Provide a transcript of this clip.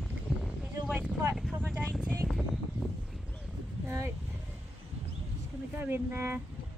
He's always quite accommodating. So, just going to go in there.